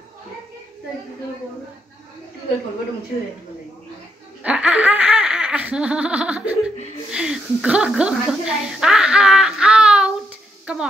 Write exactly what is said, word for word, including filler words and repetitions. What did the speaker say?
Go, go, go. Ah, ah, out. Come on.